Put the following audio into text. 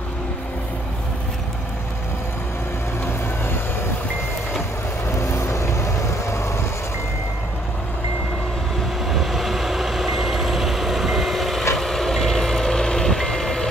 (no speech)